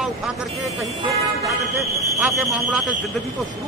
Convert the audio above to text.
उठा करके, कहीं टोकरी उठा करके आके मामलात ज़िंदगी को शुरू।